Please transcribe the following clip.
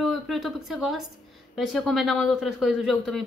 pro YouTube que você gosta. Vai te recomendar umas outras coisas do jogo também.